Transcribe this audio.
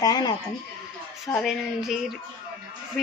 Tan ಆತನ್. So ಅವೇನೊಂಜಿ.